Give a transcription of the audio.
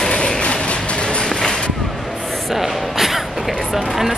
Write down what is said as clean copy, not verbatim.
So, okay, so I'm in the